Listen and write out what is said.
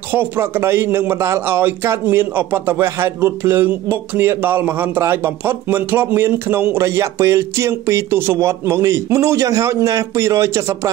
ខុសប្រក្រតី នឹងបណ្ដាលឲ្យកើតមានឧបទ្ទវហេតុរថភ្លើងបុកគ្នាដល់មហន្តរាយបំផុតមិនធ្លាប់មានក្នុងរយៈពេលជាង2ទសវត្សរ៍មកនេះ។ មនុស្សយ៉ាងហោចណាស់275